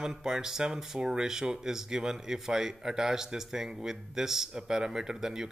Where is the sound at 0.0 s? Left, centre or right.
Centre.